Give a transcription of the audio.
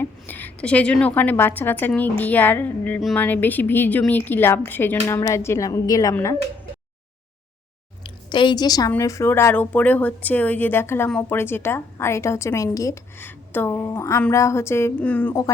তো সেই জন্য ওখানে বাচ্চা কাচ্চা নিয়ে গিয়ে আর মানে বেশি ভিড় জমিয়ে কী লাভ, সেই জন্য আমরা গেলাম না। তো এই যে সামনের ফ্লোর, আর ওপরে হচ্ছে ওই যে দেখালাম ওপরে যেটা, আর এটা হচ্ছে মেন গেট। তো আমরা হচ্ছে ওখানে।